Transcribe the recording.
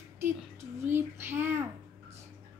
53 pounds.